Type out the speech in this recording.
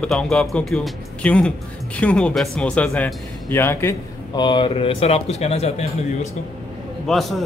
बताऊंगा आपको क्यों वो बेस्ट समोसाज हैं यहाँ के। और सर आप कुछ कहना चाहते हैं अपने व्यूअर्स को? बस।